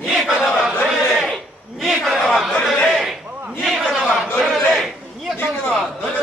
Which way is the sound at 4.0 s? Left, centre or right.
Centre.